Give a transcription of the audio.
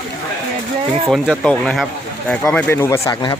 ถึงฝนจะตกนะครับ แต่ก็ไม่เป็นอุปสรรคนะครับ